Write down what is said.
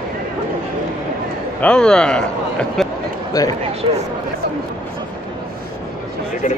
All right. Thanks.